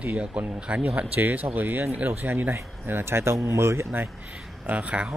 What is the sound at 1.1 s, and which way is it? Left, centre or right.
Speech, right.